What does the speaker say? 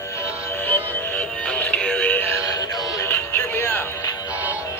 I'm scary and I know it. Check me out.